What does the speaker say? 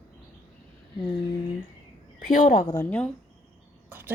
피오라거든요. 갑자기.